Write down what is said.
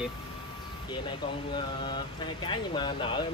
Chè này còn hai cái nhưng mà nợ.